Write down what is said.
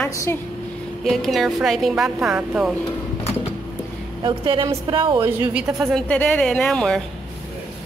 E aqui na airfry tem batata, ó. É o que teremos pra hoje. O Vi tá fazendo tererê, né, amor?